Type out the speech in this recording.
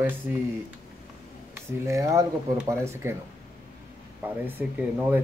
Ver si lee algo, pero parece que no. Parece que no.